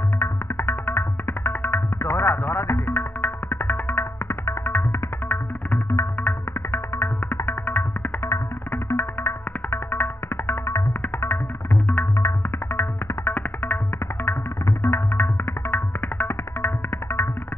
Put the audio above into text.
दोहरा दोहरा देखिए।